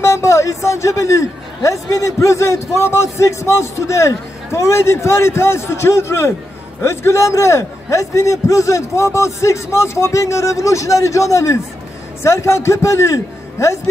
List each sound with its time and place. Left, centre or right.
0.0 s a man's voice: left